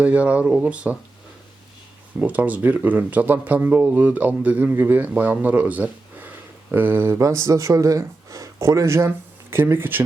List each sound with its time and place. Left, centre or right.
0.0 s speech: centre
2.1 s speech: centre
7.2 s speech: right